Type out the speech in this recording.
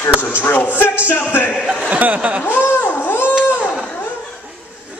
Here's a drill. Fix something!